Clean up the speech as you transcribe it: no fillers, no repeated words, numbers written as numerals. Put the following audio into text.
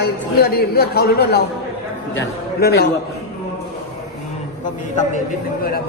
เลือดดีเลือดเขาหรือเลือดเรา ยัน เลือดเรา ไม่รู้ครับ ก็มีตำหนินิดนึงด้วยนะ